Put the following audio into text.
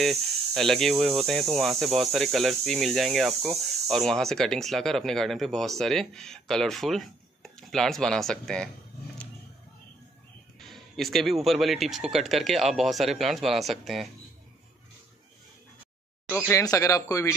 लगे हुए होते हैं, तो वहाँ से बहुत सारे कलर्स भी मिल जाएंगे आपको और वहाँ से कटिंग्स लाकर अपने गार्डन पे बहुत सारे कलरफुल प्लांट्स बना सकते हैं। इसके भी ऊपर वाले टिप्स को कट करके आप बहुत सारे प्लांट्स बना सकते हैं। तो फ्रेंड्स, अगर आपको वीडियो